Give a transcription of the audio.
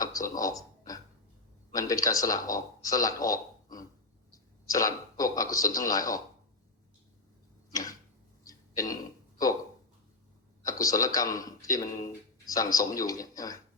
อกุศลออกนะ มันเป็นการสละออกสลัดออก สลัดพวกอกุศลทั้งหลายออก นะ เป็นพวก อกุศลกรรมที่มันสั่งสมอยู่เนี่ยใช่ไหม